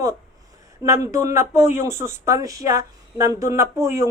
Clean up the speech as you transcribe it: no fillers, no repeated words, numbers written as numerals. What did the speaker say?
Nandun na po yung sustansya, nandun na po yung